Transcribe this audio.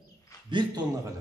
1 тоннага эле.